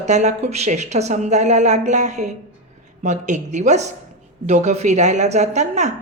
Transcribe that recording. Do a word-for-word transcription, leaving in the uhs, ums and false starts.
स्वतःला खूप श्रेष्ठ समजायला लागला आहे. मग एक दिवस दोघं फिरायला जाताना.